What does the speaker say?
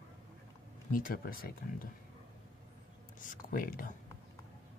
Meter per second squared.